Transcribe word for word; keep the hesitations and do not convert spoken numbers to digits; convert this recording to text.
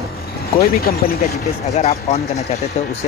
कोई भी कंपनी का G P S अगर आप ऑन करना चाहते हैं तो उसे।